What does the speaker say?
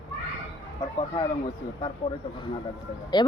ওর কথা এবং ওসিয়ত, তারপরে তো ঘটনাটা ঘটে যায়।